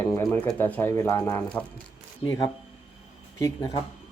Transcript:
งแล้วมันก็จะใช้เวลานานนะครับ นี่ครับ พริกนะครับ